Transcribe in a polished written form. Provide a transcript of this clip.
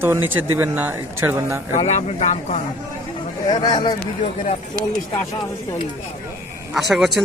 তো নিচে দিবেন না, ছাড়বেন না। তাহলে আপনার দাম কম। 40 আশা আছে, 40 আশা করছেন।